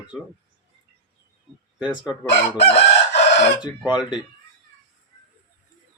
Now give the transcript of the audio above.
Face cut కూడా చూడండి, మంచి క్వాలిటీ.